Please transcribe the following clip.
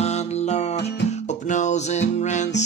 Landlord up nose in rent.